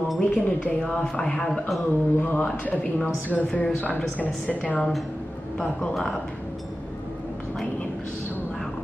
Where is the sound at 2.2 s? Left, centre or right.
Left.